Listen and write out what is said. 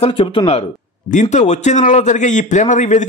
చెబుతున్నారు. దీంతో వచ్చే నెలలో జరిగే ఈ ప్లీనరీ వేదిక.